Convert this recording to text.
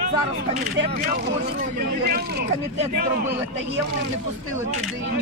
Зараз комітет проходить, і комітет зробили таємним, не пустили туди.